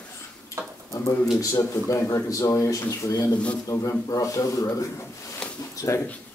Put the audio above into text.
I move to accept the bank reconciliations for the end of month November, October rather. Second.